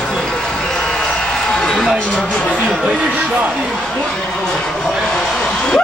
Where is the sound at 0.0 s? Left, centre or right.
Centre.